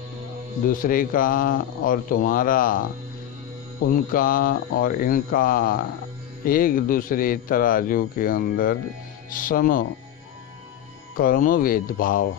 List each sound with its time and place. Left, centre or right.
0.7 s speech: left
11.1 s speech: left